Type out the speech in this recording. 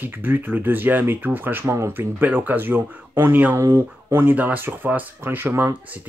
But, le deuxième et tout. Franchement, on fait une belle occasion. On est en haut, on est dans la surface. Franchement, c'était